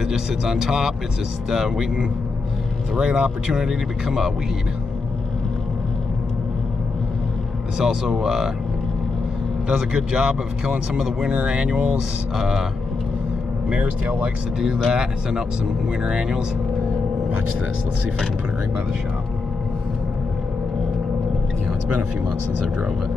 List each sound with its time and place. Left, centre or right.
0.0 s speech: centre
7.8 s speech: centre
9.7 s speech: right
13.7 s speech: right
14.9 s speech: centre